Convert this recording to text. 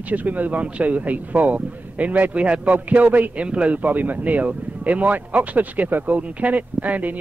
As we move on to Heat 4. In red we have Bob Kilby, in blue Bobby McNeil, in white Oxford skipper Gordon Kennett, and in